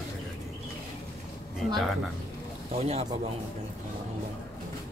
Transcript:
Di tahanan. Taunya apa, Bang? Mungkin Bang?